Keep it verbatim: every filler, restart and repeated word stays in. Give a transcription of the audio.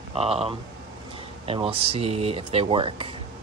Um, and we'll see if they work.